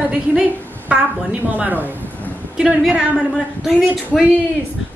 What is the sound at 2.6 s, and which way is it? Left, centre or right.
Speech, centre.